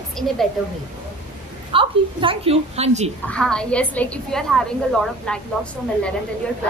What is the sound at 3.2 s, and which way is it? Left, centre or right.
A woman's voice, centre.